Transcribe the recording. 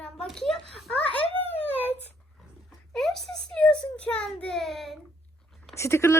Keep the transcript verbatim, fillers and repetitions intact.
Bakayım. Aa evet. Ev süslüyorsun kendin. Stickerları.